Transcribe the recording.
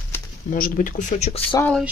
Может быть, кусочек сала.